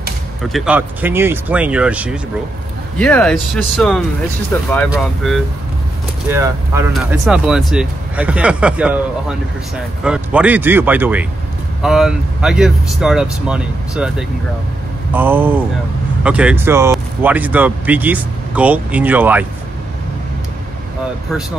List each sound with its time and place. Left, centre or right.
0.4 s speech: centre
6.3 s speech: centre